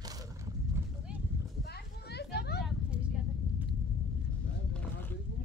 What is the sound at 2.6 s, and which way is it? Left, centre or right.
Vehicle, centre.